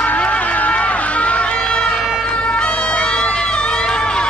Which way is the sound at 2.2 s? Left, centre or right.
Left.